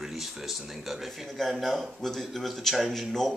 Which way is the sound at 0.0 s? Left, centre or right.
Centre.